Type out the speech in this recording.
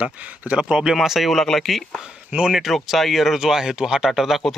तर त्याला प्रॉब्लेम असा येऊ लागला की नो नेटवर्कचा एरर जो आहे तो हा टाटा दाखवत.